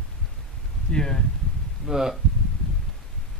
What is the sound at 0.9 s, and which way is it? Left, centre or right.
Speech, centre.